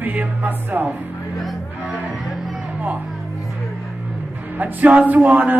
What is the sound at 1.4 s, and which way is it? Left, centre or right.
Music, centre.